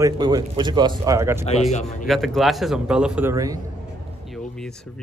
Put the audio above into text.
Wait, wait, wait. Where's your glasses? All right, I got your glasses. You got mine. You got the glasses, umbrella for the rain. Yo, me and Serena.